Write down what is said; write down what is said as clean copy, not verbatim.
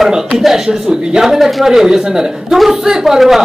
Порвал. И дальше рисует. Я бы так творил, если надо. Трусы порвал.